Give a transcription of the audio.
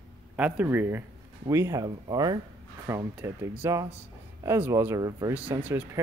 At the rear, we have our chrome tipped exhaust, as well as our reverse sensors.